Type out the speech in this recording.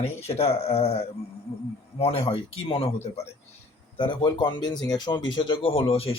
সেটা মনে হয়, কি মনে হতে পারে? তাহলে হোয়াইল কনভিন্সিং, একসময় বিশ্বাসযোগ্য হলো, সেই।